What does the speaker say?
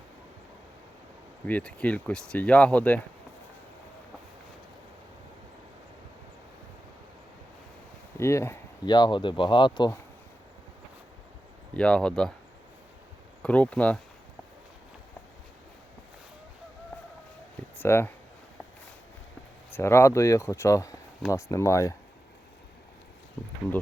Від кількості ягоди. І ягоди багато, ягода крупна. І це радує, хоча в нас немає.